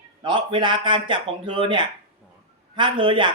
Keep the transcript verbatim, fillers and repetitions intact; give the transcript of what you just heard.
เนาะเวลาการจับของเธอเนี่ย ถ้าเธออยาก